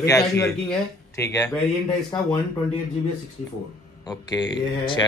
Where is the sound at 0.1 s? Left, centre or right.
Centre.